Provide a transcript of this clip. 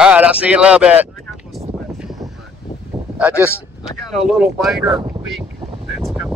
All right, I'll see you in a little bit. I got a little minor leak that's coming.